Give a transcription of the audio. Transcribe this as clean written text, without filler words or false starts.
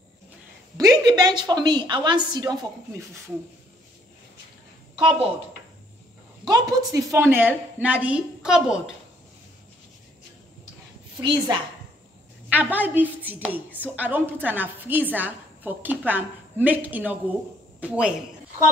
Bring di bɛnch fɔ mi, a wan sidɔm fɔ kuk mi fufu. Kɔbɔd. Go put di fɔnɛl na di kɔbɔd. Friza. A bay bif tide, so a dɔn put am na friza fɔ kip am, mek i nɔ go pwɛl.